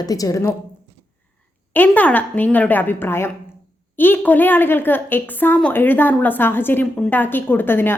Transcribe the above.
എത്തിച്ചേരുന്നു. എന്താണ് നിങ്ങളുടെ അഭിപ്രായം? ഈ കൊലയാളികൾക്ക് എക്സാം എഴുതാനുള്ള സാഹചര്യം ഉണ്ടാക്കി കൊടുത്തതിന്?